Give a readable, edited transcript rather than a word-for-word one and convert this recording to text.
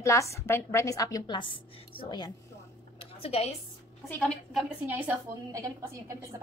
Plus, brightness up yung plus. So, ayan. So, guys, kasi gamit kasi niya yung cellphone, ay gamit kasi sa